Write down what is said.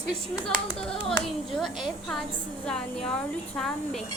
İşimiz oldu. Oyuncu ev partisi düzenliyor. Lütfen bekleyin.